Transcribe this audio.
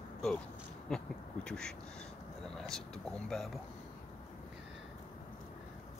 Ó, kutyus belemászott a gombába.